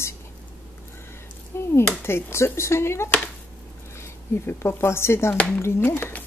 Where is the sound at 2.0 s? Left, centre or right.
Left.